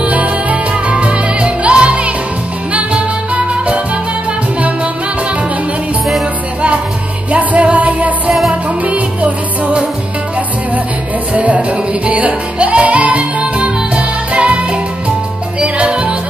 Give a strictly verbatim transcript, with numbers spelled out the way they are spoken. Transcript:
Ay, mami, mamá, mamá, mamá, mamá, mamá, mamá, mamá, manicero se va, ya se va, ya se va con mi corazón, ya se va, ya se va con mi vida.